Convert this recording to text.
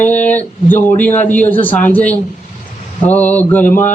જે હોળીના દિવસે સાંજે ઘરમાં.